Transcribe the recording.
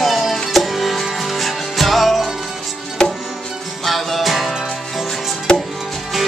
Won't do enough to prove my love to you.